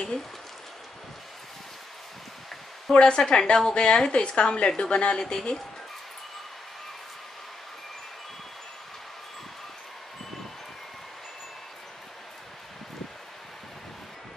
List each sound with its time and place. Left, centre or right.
2.9 s a woman's voice: left